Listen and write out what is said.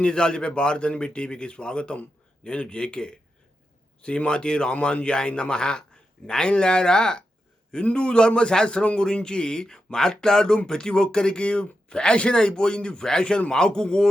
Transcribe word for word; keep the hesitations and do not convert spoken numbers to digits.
నిజాలు చెప్పే భారత్ అని టీవీకి స్వాగతం. నేను జేకే. శ్రీమతి రామానుజాయ నమః. నాయనలారా, హిందూ ధర్మశాస్త్రం గురించి మాట్లాడడం ప్రతి ఒక్కరికి ఫ్యాషన్ అయిపోయింది. ఫ్యాషన్ మాకు.